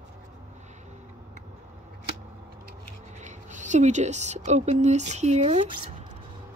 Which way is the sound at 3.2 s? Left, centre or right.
Right.